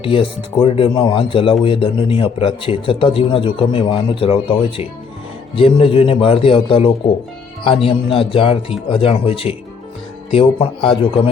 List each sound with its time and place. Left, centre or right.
0.0 s speech: left